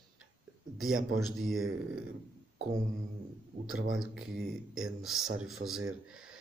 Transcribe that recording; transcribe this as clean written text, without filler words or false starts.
Dia após dia, com o trabalho que é necessário fazer.